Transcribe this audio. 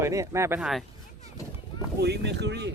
นี่แม่ไปถ่าย ปุ๋ยเมอร์คิวรี